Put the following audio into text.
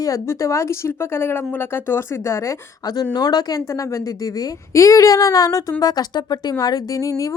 ಅದ್ಭುತವಾಗಿ ಶಿಲ್ಪಕಲೆಗಳ ಮೂಲಕ ತೋರಿಸಿದ್ದಾರೆ. ಅದು ನೋಡೋಕೆ ಅಂತಾನೆ ಬಂದಿದ್ದೀವಿ. ಈ ವಿಡಿಯೋನ ನಾನು ತುಂಬಾ ಕಷ್ಟಪಟ್ಟು ಮಾಡಿದ್ದೀನಿ. ನೀವು.